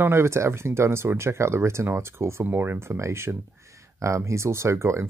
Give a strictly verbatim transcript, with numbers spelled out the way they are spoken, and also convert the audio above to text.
On over to Everything Dinosaur and check out the written article for more information. Um, he's also got